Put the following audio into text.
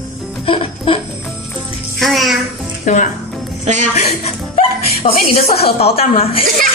好了。怎么了？来啊！宝贝，你的是荷包蛋吗？